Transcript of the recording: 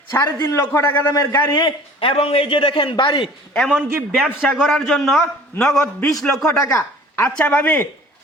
3.5 লক্ষ টাকা দামের গাড়ি এবং এই যে দেখেন বাড়ি, এমনকি ব্যবসা করার জন্য নগদ 20 লক্ষ টাকা। আচ্ছা ভাবি,